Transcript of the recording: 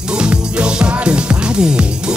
Move your body.